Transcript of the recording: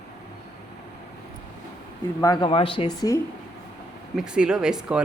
ఇది బాగా వాష్ చేసి మిక్సీలో వేసుకోవాలి.